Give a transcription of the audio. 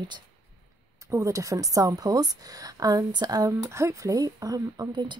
All the different samples, and hopefully I'm going to